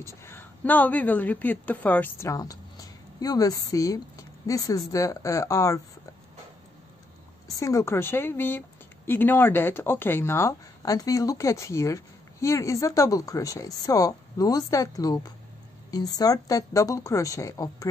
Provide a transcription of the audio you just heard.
Now we will repeat the first round. You will see this is the our single crochet. We ignore that, okay, now, and we look at here. Here is a double crochet, so lose that loop, insert that double crochet of